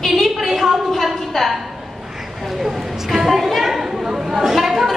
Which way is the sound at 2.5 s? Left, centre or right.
Centre.